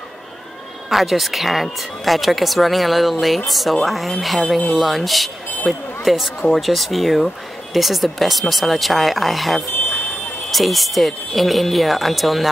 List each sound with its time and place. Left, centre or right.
0.8 s speech: centre
9.8 s a sound: left
10.5 s speech: centre